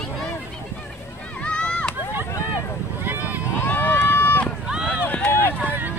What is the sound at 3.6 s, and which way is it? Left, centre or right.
Run, left.